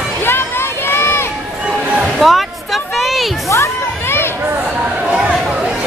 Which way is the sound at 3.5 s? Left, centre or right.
Left.